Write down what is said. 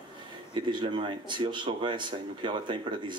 E diz-lhe a mãe: se eles soubessem o que ela tem para dizer.